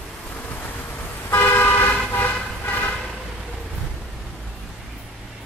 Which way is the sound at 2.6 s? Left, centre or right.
Left.